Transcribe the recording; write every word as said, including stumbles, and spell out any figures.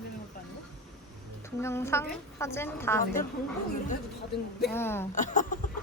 동영상, 사진 다 안 돼. 방송 이렇게 해도 다 됐는데. 어.